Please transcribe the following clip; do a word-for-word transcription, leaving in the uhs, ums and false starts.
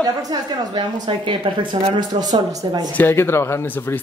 La próxima vez que nos veamos hay que perfeccionar nuestros solos de baile. Sí, hay que trabajar en ese freestyle.